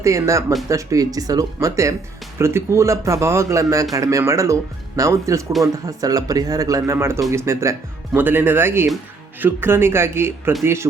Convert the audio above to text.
ಮತ್ತಷ್ಟು ಹೆಚ್ಚಿಸಲು ಮತ್ತು ಪ್ರತಿಕೂಲ ಪ್ರಭಾವಗಳನ್ನು ಕಡಿಮೆ ಮಾಡಲು ನಾವು ತಿಳಿಸ್ಕೊಡುವಂತಹ ಸರಳ ಪರಿಹಾರಗಳನ್ನು ಮಾಡ್ತಾ ಹೋಗಿ ಸ್ನೇಹಿತರೆ. ಮೊದಲನೇದಾಗಿ ಶುಕ್ರನಿಗಾಗಿ ಪ್ರತಿ